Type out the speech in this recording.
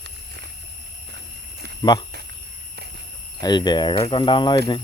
വാ, ഈ ബാഗൊക്കെ കൊണ്ടാണല്ലോ വരുന്നത്.